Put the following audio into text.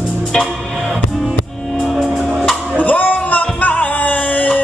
With all my might.